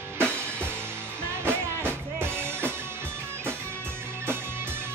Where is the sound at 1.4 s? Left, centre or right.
Right.